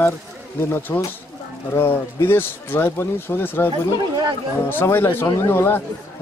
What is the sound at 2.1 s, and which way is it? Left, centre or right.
Speech, left.